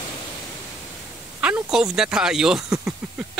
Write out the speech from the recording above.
Anong cove na tayo?